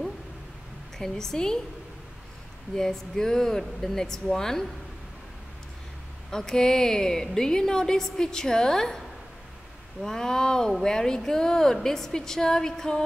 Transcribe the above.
Can you see? Yes, good. The next one. Okay, do you know this picture? Wow, very good. This picture we call